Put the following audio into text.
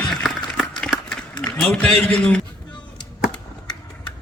ഔട്ടായിരിക്കുന്നു.